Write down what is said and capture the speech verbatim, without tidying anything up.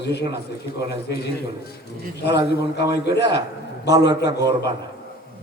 Position আছে, কি করে আছে, এই চলে সারা জীবন কামাই করে ভালো একটা ঘর বানায়।